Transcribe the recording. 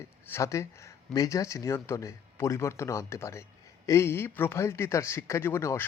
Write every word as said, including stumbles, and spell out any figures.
সাথে মেজাজ নিয়ন্ত্রণে পরিবর্তন আনতে পারে। এই প্রোফাইলটি তার শিক্ষাজীবনে।